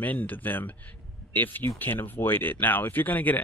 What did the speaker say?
Them if you can avoid it. Now, if you're going to get an